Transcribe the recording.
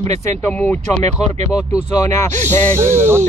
Presento mucho mejor que vos tu zona. ¿Dónde